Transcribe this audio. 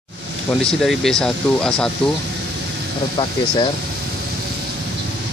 Kondisi dari B1A1 retak geser.